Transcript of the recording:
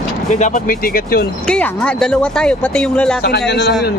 Hindi, dapat may ticket yun. Kaya nga, dalawa tayo, pati yung lalaki na Sa kanya na lang isa. yun.